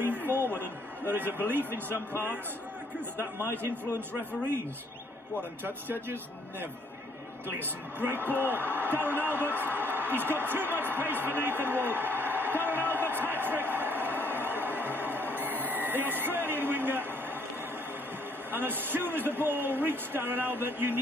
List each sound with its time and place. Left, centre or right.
0.0 s a sound: right
0.6 s a man's voice: right
3.2 s a man's voice: right
5.6 s speech: right
8.0 s a man's voice: right
18.5 s speech: right